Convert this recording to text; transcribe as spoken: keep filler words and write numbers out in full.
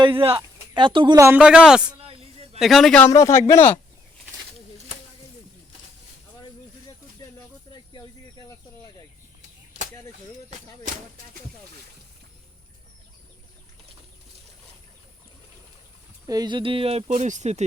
এই যে এতগুলো আমরা গাছ, এখানে কি আমরা থাকবে না? এই যদি পরিস্থিতি।